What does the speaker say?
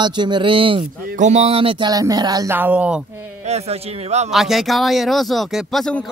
Chimirrín, ¿cómo van a meter a la Esmeralda vos? Eso, Chimi, vamos. Aquí hay caballerosos, que pase un